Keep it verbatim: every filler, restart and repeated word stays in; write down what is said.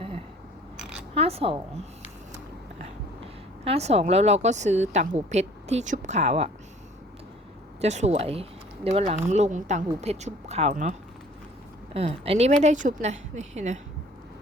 ห้าสอง ห้าสองแล้วเราก็ซื้อต่างหูเพชรที่ชุบขาวอะ่ะ จะสวย เดี๋ยววันหลังลงต่างหูเพชรชุบขาวเนาะ อ่าอันนี้ไม่ได้ชุบนะ นี่เห็นนะ